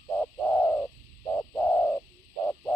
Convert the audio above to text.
(no speech)